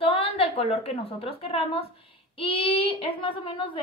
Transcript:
del color que nosotros querramos y es más o menos de